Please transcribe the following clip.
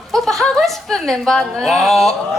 뽀뽀 하고 싶은 멤버는 와.